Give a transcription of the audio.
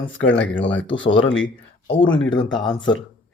ಗಳನ್ನ ಕೇಳಲಾಯಿತು. ಸೊ ಅದರಲ್ಲಿ ಅವರು ನೀಡಿದಂಥ ಆನ್ಸರ್.